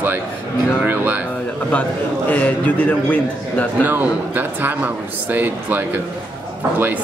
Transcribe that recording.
Like in real life. But you didn't win that time. No, that time I was stayed like a place.